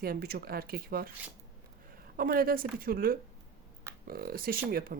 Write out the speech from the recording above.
İsteyen birçok erkek var. Ama nedense bir türlü seçim yapamıyor.